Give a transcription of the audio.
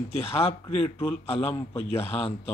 انتخاب کړې ټول عالم په جهان ته.